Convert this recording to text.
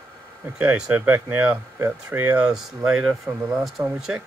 Okay, so back now about 3 hours later from the last time we checked.